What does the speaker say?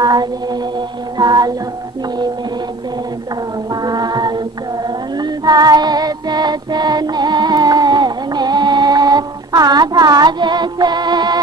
আলো নিভেছে তোমার সন্ধ্যা এসেছে নেমে, আধারে।